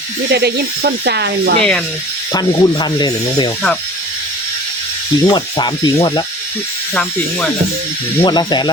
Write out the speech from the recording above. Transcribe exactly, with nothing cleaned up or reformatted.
มีแต่ได้ยินคนซาแม่นบ่ แม่น พันคูณพันเลยเหรอน้องเบล ครับ กี่งวดสามสี่งวดแล้ว สามสี่งวดแล้ว งวดละแสน